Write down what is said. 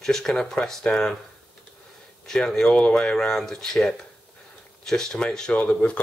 Just going to press down gently all the way around the chip just to make sure that we've got